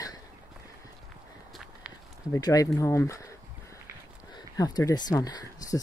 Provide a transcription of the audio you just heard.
I'll be driving home after this one. It's just